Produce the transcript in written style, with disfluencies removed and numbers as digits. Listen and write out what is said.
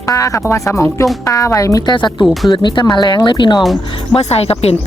ป่าค่ะเพราะว่าสมองจ้วงป่าไว้มีแต่ศัตรูพืชมีแต่แมลงเลยพี่น้องบ่ใส่ก็เป็น